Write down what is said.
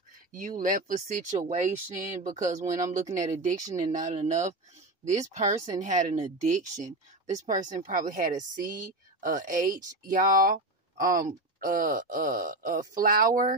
You left a situation because when I'm looking at addiction and not enough, this person had an addiction. This person probably had a C, a H, y'all, a flower.